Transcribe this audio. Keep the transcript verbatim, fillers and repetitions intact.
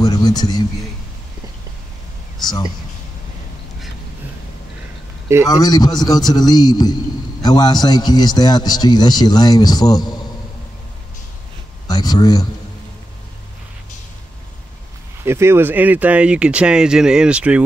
Would have went to the N B A. So It, I really supposed to go to the league, but that's why I say kids stay out the street. That shit lame as fuck. Like, for real. If it was anything you could change in the industry,